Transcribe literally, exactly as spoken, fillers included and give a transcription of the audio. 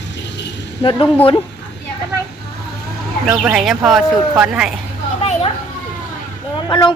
รถลุงบุญ ลงไปให้ยาพอสูตรคอนให้ มาลง.